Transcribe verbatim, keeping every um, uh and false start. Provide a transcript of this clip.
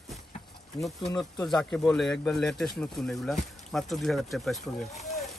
নতুনত্ব যাকে বলে, একবার লেটেস্ট নতুন, এগুলা মাত্র দুই হাজার টাকা প্রাইস পড়বে।